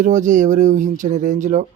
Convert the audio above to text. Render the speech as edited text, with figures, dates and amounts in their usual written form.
రోజే ఎవరు ఊహించని రేంజ్లో.